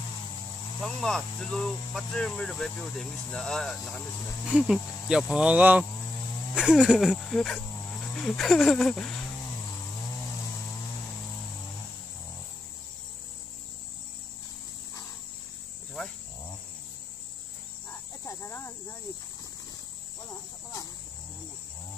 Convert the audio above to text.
Pangma, zülu matsür mir be piu de English na, Nagamese na. Ya pang.